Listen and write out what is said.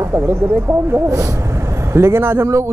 तगड़े से काम कर। लेकिन आज हम लोग।